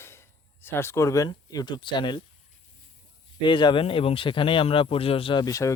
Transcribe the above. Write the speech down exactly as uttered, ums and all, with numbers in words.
Search করবেন YouTube channel, পেয়ে যাবেন এবং সেখানেই আমরা পরিচর্যা বিষয়ক।